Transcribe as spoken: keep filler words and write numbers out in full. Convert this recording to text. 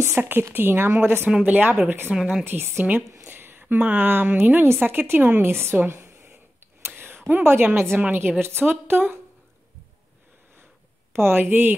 Sacchettina, mo adesso non ve le apro perché sono tantissime, ma in ogni sacchettino ho messo un body a mezze maniche per sotto, poi dei